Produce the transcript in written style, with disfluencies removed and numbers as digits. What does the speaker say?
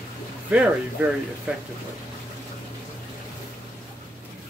very, very effectively.